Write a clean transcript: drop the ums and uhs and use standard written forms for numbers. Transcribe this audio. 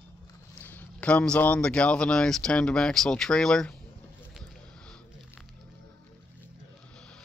Comes on the galvanized tandem axle trailer.